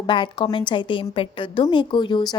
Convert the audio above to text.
Bad comments అయితే ఏం పెట్టొద్దు. మీకు యూస్.